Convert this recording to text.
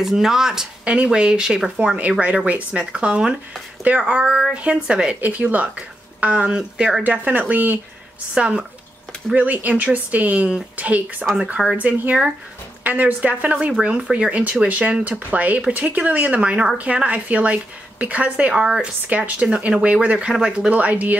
Is not any way, shape, or form a Rider-Waite-Smith clone. There are hints of it if you look. There are definitely some really interesting takes on the cards in here, and there's definitely room for your intuition to play, particularly in the minor arcana. I feel like because they are sketched in a way where they're kind of like little ideas.